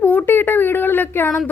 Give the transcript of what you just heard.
പൂട്ടിയിട്ട വീടുകളിലൊക്കെയാണെന്ന്.